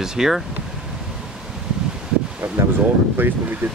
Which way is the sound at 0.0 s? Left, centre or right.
Centre.